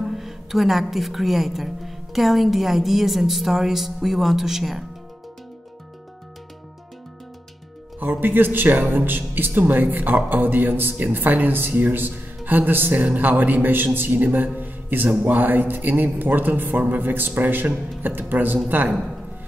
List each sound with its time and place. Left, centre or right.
0.0 s a woman's voice: centre
8.0 s speech: right